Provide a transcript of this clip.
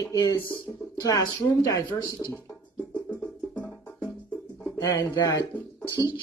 Is classroom diversity, and that teachers.